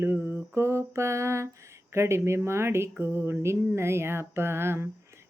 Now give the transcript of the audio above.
ಕೋಪ, ಕಡಿಮೆ ಮಾಡಿಕೋ ನಿನ್ನಯ ಪಾಪ.